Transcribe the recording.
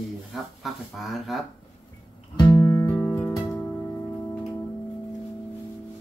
นะครับภาคไฟฟ้านะครับ